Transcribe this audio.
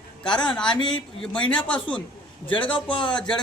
कारण आम्ही महिन्यापासून जळगाव.